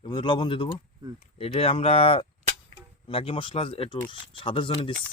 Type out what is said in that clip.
এর মধ্যে লবণ দিয়ে দেবো। এটা আমরা ম্যাগি মশলা একটু স্বাদের জন্য দিচ্ছি।